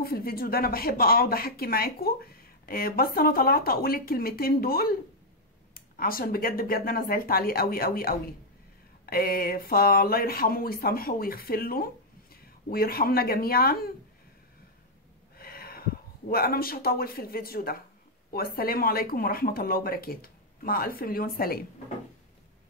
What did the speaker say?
في الفيديو ده أنا بحب اقعد احكي معاكم، بس أنا طلعت أقول الكلمتين دول عشان بجد بجد أنا زعلت عليه قوي قوي قوي. فالله يرحمه ويسامحه ويغفر له ويرحمنا جميعا. وأنا مش هطول في الفيديو ده، والسلام عليكم ورحمة الله وبركاته، مع ألف مليون سلام.